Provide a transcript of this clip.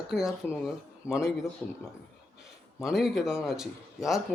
டக்குன்னு யார் பண்ணுவாங்க? மனைவிக்கு தான் ஃபோன் பண்ணுவாங்க. மனைவிக்கு ஏதாவது ஆச்சு யாருக்கு?